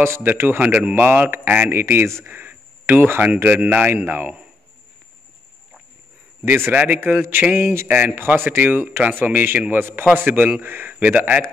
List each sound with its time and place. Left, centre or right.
0.0 s speech: right
6.7 s speech: right